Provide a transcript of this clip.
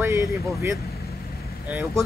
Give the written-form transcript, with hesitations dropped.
Ele envolvido. O